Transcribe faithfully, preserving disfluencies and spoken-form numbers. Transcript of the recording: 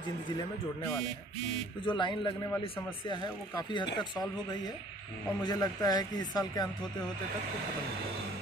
जींद जिले में जोड़ने वाले हैं। तो जो लाइन लगने वाली समस्या है वो काफ़ी हद तक सॉल्व हो गई है और मुझे लगता है कि इस साल के अंत होते होते तक वो खत्म हो जाएगी।